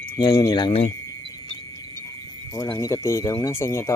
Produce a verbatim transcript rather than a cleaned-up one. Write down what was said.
เงียอยู่นี่หลังนึง โอ้หลังนี้ก็ตีเดี๋ยวลุงเนื่องใส่เงียต่อ